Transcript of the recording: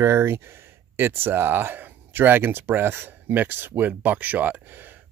It's dragon's breath mixed with buckshot.